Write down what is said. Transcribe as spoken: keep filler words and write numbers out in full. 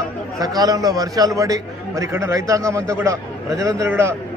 సకాలంలో వర్షాలు పడి మరి ఇక్కడ రైతాంగం అంతా కూడా ప్రజలందరూ కూడా.